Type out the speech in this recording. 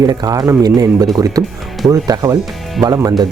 காரணம் என்ன என்பது குறித்தும் ஒரு தகவல் வலம் வந்தது.